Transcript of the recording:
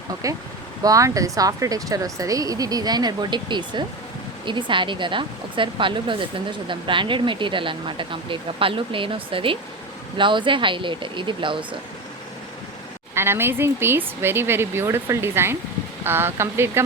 Okay, బాగుంటుంది, soft texture వస్తుంది. ఇది designer boutique piece. ఇది శారీ కదా. ఒకసారి పళ్ళు, బ్లౌజ్ ఎట్లుందో చూద్దాం. బ్రాండెడ్ మెటీరియల్ అనమాట కంప్లీట్గా. పళ్ళు ప్లెయిన్ వస్తుంది, బ్లౌజే హైలైట్. ఇది blouse. And amazing piece, very very beautiful design కంప్లీట్గా.